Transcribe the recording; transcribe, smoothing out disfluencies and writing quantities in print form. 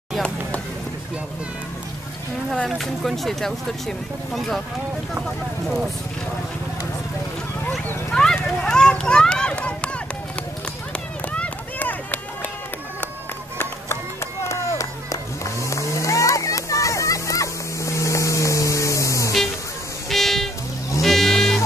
Jo. Hele, musím končit, já už točím. Honzo. Čus.